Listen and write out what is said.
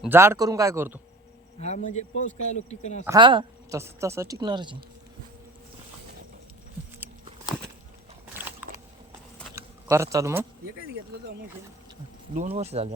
जाड करून काय करतो? हा, म्हणजे पाऊस काय लोक टिकण. हा, तसं तसं टिकणारच आहे. करत चालू मग. हे काय घेतलं तर मशीन? 2 वर्ष झाले.